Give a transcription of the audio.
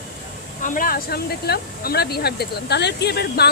আমরা আসাম দেখলাম, আমরা বিহার দেখলাম, তাহলে কি এবার?